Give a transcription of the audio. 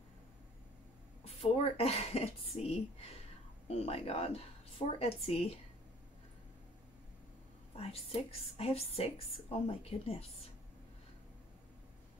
4 Etsy. Oh my god. 4 Etsy. 5, 6. I have 6. Oh my goodness.